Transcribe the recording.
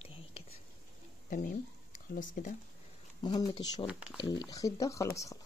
بتاعي كده. تمام، خلاص كده مهمة الشغل الخيط ده خلاص.